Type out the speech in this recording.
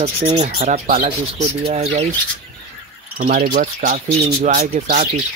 सकते हैं हरा पालक इसको दिया है गाइस। हमारे बर्ड्स काफ़ी इंजॉय के साथ।